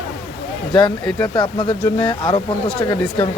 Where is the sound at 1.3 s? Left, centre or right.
Centre.